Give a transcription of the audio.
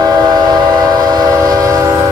(no speech)